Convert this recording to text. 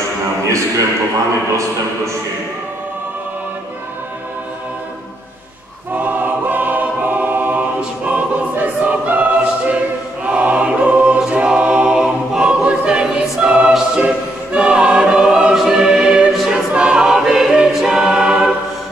Nam nieskrępowany dostęp do siebie. Chwała bądź Bogu w wysokości, a ludziom pokój w tej niskości. Narodził się Zbawiciel.